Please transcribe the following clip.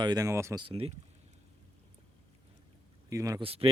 ఆ విధంగా వాసన వస్తుంది. ఇది మనకు స్ప్రే.